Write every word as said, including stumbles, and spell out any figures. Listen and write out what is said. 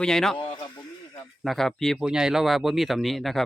ผู้ใหญ่เนาะ บ่ครับบ่มีครับ นะครับพี่ผู้ใหญ่เราว่าบ่มีตำหนินะครับ